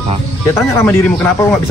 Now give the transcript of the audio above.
Ya tanya sama dirimu kenapa kau nggak bisa.